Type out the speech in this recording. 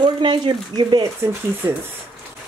Organize your bits and pieces.